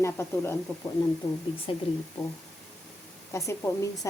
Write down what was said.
Pinapatuluan ko po ng tubig sa gripo. Kasi po minsan